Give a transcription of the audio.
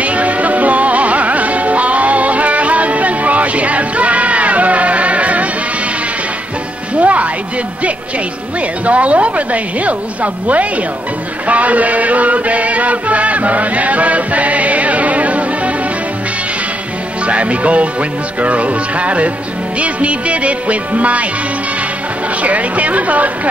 Makes the floor. All her husbands roar. She has glamour. Why did Dick chase Liz all over the hills of Wales? A little bit of glamour never fails. Sammy Goldwyn's girls had it. Disney did it with mice. Shirley Temple's.